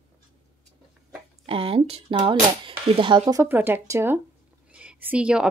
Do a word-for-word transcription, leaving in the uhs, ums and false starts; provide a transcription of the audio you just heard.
And now let, with the help of a protector, see your